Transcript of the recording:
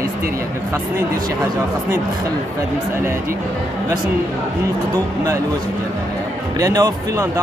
هستيريا، قلت خاصني ندير شي حاجة، خاصني ندخل في هذه المسألة هذه باش ننقذوا ماء الوجه ديالنا، لأنه في فنلندا.